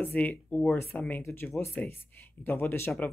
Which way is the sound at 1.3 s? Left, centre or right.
Left.